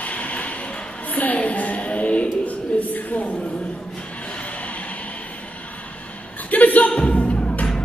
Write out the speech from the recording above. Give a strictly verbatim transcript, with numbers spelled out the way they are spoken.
Say hey, Miss Corner. Give me some!